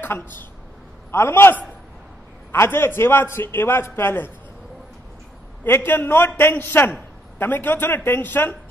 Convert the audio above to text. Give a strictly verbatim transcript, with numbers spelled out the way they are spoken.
ખમચ almost આજે જેવા છે એવા જ પહેલેથી. એ કે નો ટેન્શન. તમે કહો છો ને ટેન્શન.